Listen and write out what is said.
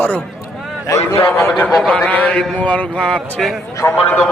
ঈদগাহ কমিটির পক্ষ থেকে ঈদ মোবারক জানাচ্ছে। সম্মানিত।